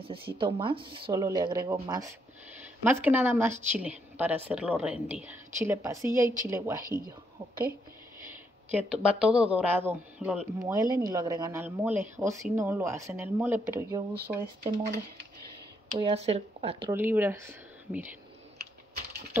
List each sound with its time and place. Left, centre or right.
0.4 s a woman's voice: centre
8.7 s a woman's voice: centre
14.1 s speech: right
16.0 s speech: right
16.9 s speech: centre